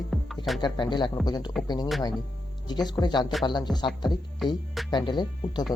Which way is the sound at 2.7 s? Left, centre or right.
Centre.